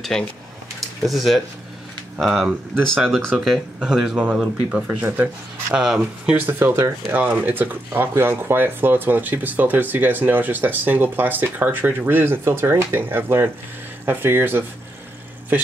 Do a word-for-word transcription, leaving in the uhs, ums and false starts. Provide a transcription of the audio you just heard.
Tank. This is it. Um, this side looks okay. Oh, there's one of my little pea puffers right there. Um, here's the filter. Um, it's a Aqueon Quiet Flow. It's one of the cheapest filters, so you guys know. It's just that single plastic cartridge. It really doesn't filter anything, I've learned after years of fishing.